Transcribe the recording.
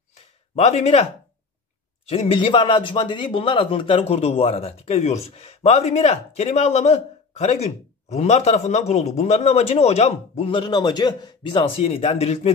Mavri Mira. Şimdi milli varlığa düşman dediği bunlar azınlıkların kurduğu bu arada. Dikkat ediyoruz. Mavri Mira kelime anlamı kara gün. Rumlar tarafından kuruldu. Bunların amacı ne hocam? Bunların amacı Bizans'ı yeniden diriltme.